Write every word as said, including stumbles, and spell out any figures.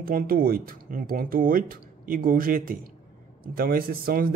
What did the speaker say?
ponto oito, um ponto oito e Gol G T. Então esses são os